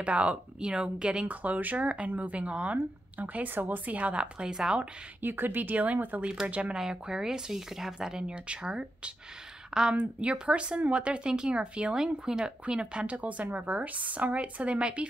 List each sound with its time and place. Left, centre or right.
0.0 s speech: right
1.2 s speech: right
5.2 s speech: right; by 15.0 s centre